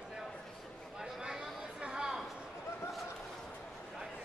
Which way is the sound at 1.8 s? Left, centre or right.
Centre.